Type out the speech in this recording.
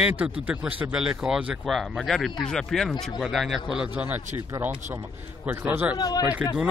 Tutte queste belle cose qua, magari il Pisapia non ci guadagna con la zona C, però insomma qualcosa, qualcheduno.